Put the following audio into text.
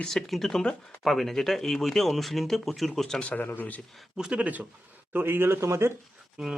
Set কিন্তু তোমরা পাবে না, যেটা এই বইতে অনুশীলনীতে প্রচুর কোশ্চেন সাজানো রয়েছে। বুঝতে পেরেছো? তো এই গেল তোমাদের।